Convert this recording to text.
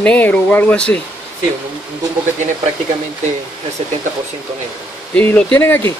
Negro o algo así. Sí, un Dumbo que tiene prácticamente el 70% negro. ¿Y lo tienen aquí?